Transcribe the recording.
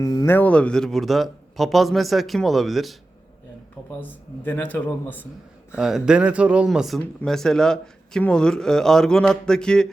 Ne olabilir burada? Papaz mesela kim olabilir? Yani papaz Denethor olmasın. Denethor olmasın. Mesela kim olur? Argonath'taki.